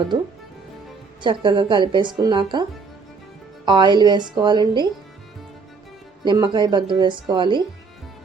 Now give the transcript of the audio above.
చక్కగా కలిపేసుకున్నాక ఆయిల్ వేసుకోవాలండి. నిమ్మకాయ బద్దు వేసుకోవాలి.